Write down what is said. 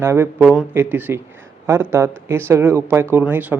नावे पळून येतीसी. अर्थात हे सगळे उपाय करूनही स्वामी.